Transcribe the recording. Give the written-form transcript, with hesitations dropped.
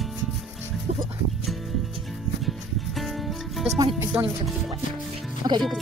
At this point, I don't even care if I get wet. Okay, I do because